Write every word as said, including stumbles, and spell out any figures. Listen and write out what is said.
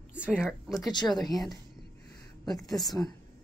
Sweetheart, look at your other hand. Look at this one.